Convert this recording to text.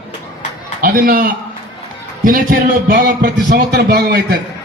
అది నా దినచర్యలో భాగం, ప్రతి సంవత్సరం భాగం అవుతుంది.